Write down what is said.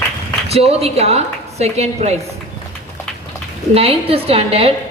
Jyothika second prize. 9th standard.